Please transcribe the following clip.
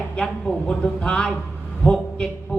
ยันปู่คนสุดท้าย หกเจ็ดปู่